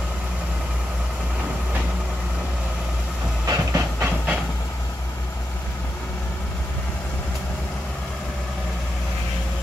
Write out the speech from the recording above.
(no speech)